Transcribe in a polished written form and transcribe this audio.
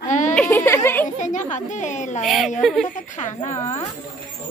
Saib nyob qhov twg lawv yuav hu nrog koj tham no.